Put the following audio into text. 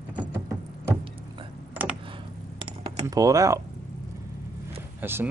And pull it out. As